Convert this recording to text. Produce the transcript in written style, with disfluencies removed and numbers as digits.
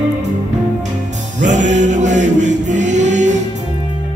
Running away with me.